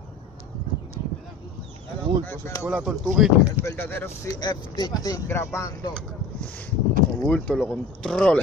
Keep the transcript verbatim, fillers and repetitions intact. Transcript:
Bulto, se fue la tortuguita. El verdadero C F D T grabando. Bulto, lo controles.